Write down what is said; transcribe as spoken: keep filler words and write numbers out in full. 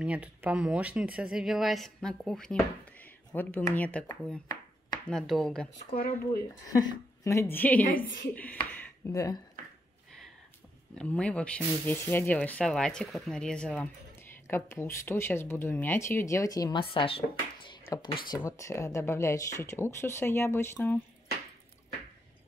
У меня тут помощница завелась на кухне. Вот бы мне такую надолго. Скоро будет. Надеюсь. Надеюсь. Да. Мы, в общем, здесь я делаю салатик. Вот нарезала капусту. Сейчас буду мять ее, делать ей массаж капусте. Вот добавляю чуть-чуть уксуса яблочного.